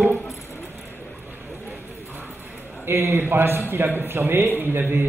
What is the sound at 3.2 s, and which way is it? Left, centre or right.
A man's voice, right.